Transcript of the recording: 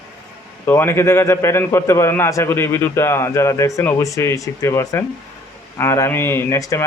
তো অনেকে দেখা যায় প্যাটার্ন করতে পারেন না, আশা করি এই ভিডিওটা যারা দেখছেন অবশ্যই শিখতে পারছেন। আর আমি নেক্সট টাইম।